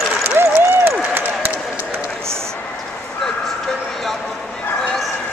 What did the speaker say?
Spin me up class.